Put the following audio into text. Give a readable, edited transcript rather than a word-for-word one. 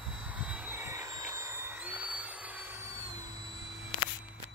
(no speech)